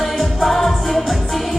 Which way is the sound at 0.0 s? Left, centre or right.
Centre.